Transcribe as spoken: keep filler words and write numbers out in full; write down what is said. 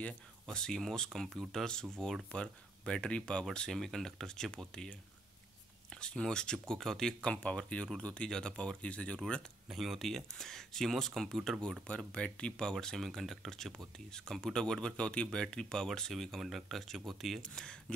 है और CMOS computers board पर battery powered semiconductor chip होती है। सीमोस चिप को क्या होती है, कम पावर की ज़रूरत होती है, ज़्यादा पावर की इसे ज़रूरत नहीं होती है। CMOS computer board पर battery powered semiconductor chip होती है। कंप्यूटर बोर्ड पर क्या होती है, battery powered semiconductor chip होती है। जो।